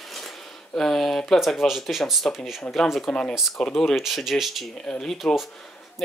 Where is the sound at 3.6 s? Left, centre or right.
Centre.